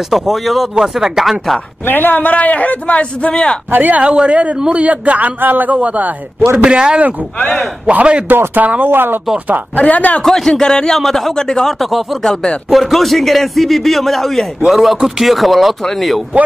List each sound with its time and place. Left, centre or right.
0.1 s a man's voice: centre
1.9 s a man's voice: left
3.7 s a man's voice: right
4.0 s a woman's voice: right
6.6 s a woman's voice: centre; by 8.9 s right
8.9 s speech: right
9.8 s a man's voice: left
10.2 s a man's voice: centre
11.9 s a man's voice: centre
12.2 s speech: centre
12.6 s a man's voice: centre